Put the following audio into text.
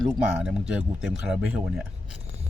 ลูกหมาเนี่ยมึงเจอกูเต็มคาราเบลวันเนี้ย